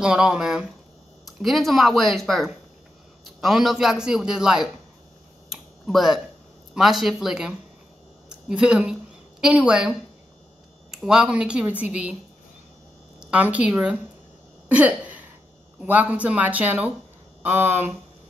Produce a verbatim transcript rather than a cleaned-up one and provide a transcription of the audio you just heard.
Going on, man? Get into my ways first. I don't know if y'all can see it with this light, but my shit flicking. You feel me? Anyway, welcome to Kira T V. I'm Kira. Welcome to my channel. Um,